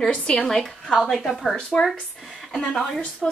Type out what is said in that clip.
Understand like how like the purse works, and then all you're supposed